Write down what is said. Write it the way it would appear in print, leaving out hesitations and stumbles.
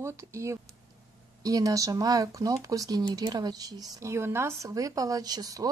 И нажимаю кнопку «Сгенерировать числа». И у нас выпало число.